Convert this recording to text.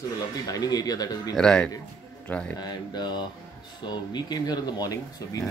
This is a lovely dining area that has been created. Right. And so we came here in the morning. So we